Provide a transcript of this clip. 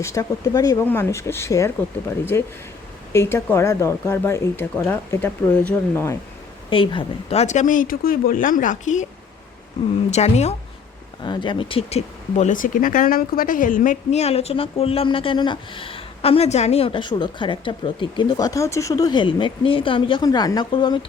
চেষ্টা করতে পারি এবং মানুষকে শেয়ার করতে পারি যে এইটা করা দরকার বা এইটা করা এটা প্রয়োজন নয়, এইভাবে। তো আজকে আমি এইটুকুই বললাম, রাখি। জানিও যে আমি ঠিক ঠিক বলেছি কিনা, কারণ আমি খুব একটা হেলমেট নিয়ে আলোচনা করলাম না, কেননা আমরা জানি ওটা সুরক্ষার একটা প্রতীক, কিন্তু কথা হচ্ছে শুধু হেলমেট নিয়ে তো আমি যখন রান্না করবো আমি।